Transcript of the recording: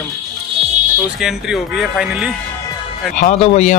तो उसकी एंट्री हो गई है फाइनली। हाँ तो भैया।